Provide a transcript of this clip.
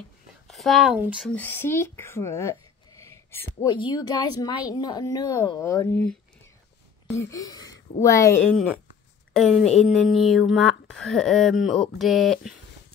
Found some secrets what you guys might not know. Where in the new map update.